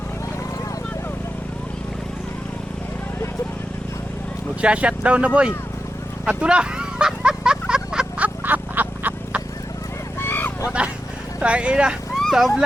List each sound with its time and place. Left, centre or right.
4.6 s speech: centre
6.2 s a sound: centre
8.4 s frog: right
10.2 s vehicle: left
10.7 s vehicle: centre
11.3 s speech: centre